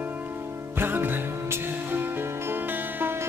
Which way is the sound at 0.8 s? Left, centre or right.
Right.